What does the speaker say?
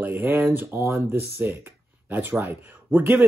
Lay hands on the sick. That's right. We're giving